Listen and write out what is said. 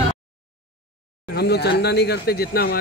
हम लोग चंदा नहीं करते, जितना हमारे।